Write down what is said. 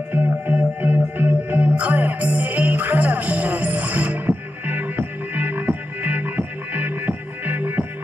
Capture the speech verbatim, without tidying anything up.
Clip City Productions.